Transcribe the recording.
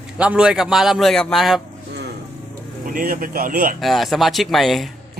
ร่ำรวยกลับมาร่ำรวยกลับมาครับ วันนี้จะไปเจาะเลือด สมาชิกใหม่